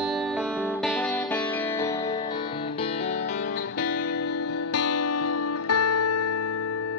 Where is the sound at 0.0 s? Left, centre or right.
Centre; by 4.2 s left.